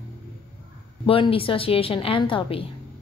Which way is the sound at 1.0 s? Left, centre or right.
Centre.